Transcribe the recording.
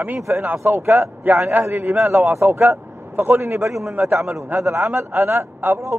فإن عصوك، يعني أهل الإيمان لو عصوك فقل إني بريء مما تعملون، هذا العمل أنا أبرأ.